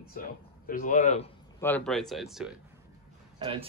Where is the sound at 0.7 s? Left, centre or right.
Left.